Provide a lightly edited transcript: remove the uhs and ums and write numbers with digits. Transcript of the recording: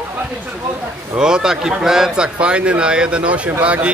O, taki plecak fajny na 1.8 bagi.